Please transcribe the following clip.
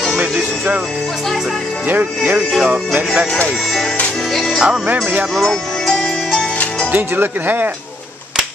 Want me to do some shows? But Jerry met it backstage. I remember he had a little old dingy looking hat.